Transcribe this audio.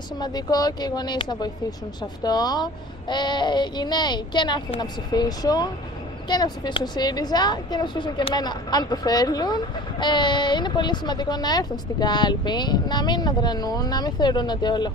Σημαντικό και οι γονείς να βοηθήσουν σε αυτό, οι νέοι και να έρθουν να ψηφίσουν και να ψηφίσουν ΣΥΡΙΖΑ και να ψηφίσουν και εμένα αν το θέλουν. Είναι πολύ σημαντικό να έρθουν στην κάλπη, να μην αδρανούν, να μην θεωρούν ότι όλα